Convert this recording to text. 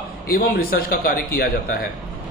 एवं रिसर्च का कार्य किया जाता है।